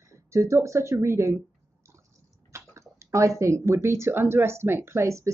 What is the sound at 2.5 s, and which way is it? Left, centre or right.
Speech, right.